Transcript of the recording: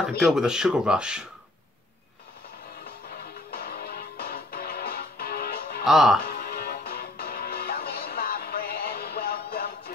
I could go with a sugar rush. Ah.